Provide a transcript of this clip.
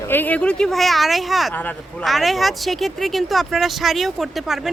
এগুলো কি ভাই 2.5 হাত? 2.5 হাত, সেক্ষেত্রে কিন্তু আপনারা শাড়িও করতে পারবেন।